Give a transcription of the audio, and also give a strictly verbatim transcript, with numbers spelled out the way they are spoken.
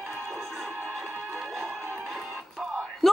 No.